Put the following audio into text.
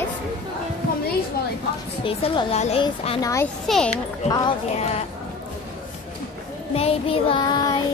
From these lollipops. These are the lollies, and I think I'll get maybe like.